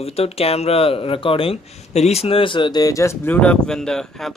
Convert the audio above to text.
Without camera recording. The reason is they just blew up when the